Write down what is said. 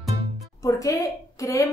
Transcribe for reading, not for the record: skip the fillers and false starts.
¿Por qué creemos